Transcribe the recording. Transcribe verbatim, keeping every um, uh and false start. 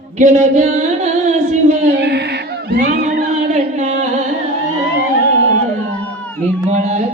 ಕೆಲ ಜಾಣ ಶಿವ ಧ್ಯಾನ ಮಾಡಣ್ಣ ನಿನ್ನೊಳಗ.